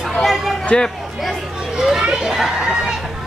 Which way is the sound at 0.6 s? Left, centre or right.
Centre.